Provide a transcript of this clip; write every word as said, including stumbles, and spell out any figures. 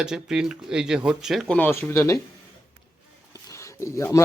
আছে, প্রিন্ট এই যে হচ্ছে, কোনো অসুবিধা নেই। আমরা।